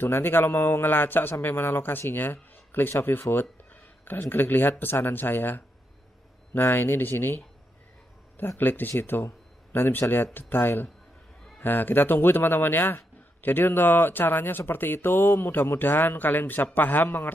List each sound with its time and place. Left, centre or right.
0.0 s a man's voice: left